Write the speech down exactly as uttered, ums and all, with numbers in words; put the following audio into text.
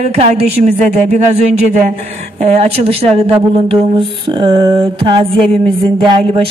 Kardeşimize de biraz önce de e, açılışlarında bulunduğumuz e, taziye evimizin değerli başı.